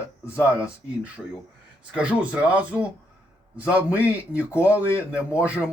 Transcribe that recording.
Зараз іншою. Скажу зразу, ми ніколи не можемо.